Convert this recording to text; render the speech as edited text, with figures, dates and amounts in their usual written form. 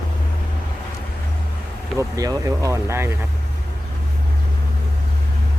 ระบบเลี้ยวเอวอ่อนได้นะครับ